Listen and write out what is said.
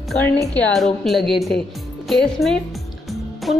करने के आरोप लगे थे। केस में उन